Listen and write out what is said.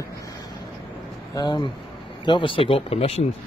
They obviously got permission.